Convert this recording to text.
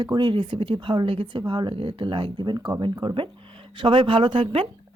করি রেসিপিটি ভালো লেগেছে, ভালো লাগে একটা লাইক দিবেন, কমেন্ট করবেন। সবাই ভালো থাকবেন।